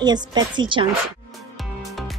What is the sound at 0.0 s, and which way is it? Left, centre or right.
Speech, centre.